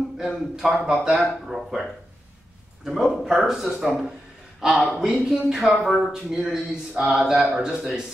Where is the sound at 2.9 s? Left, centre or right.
Centre.